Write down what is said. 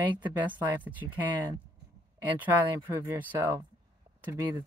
Make the best life that you can and try to improve yourself to be the